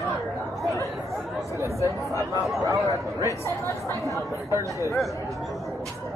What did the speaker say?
See that 75 mile per hour at the Ritz.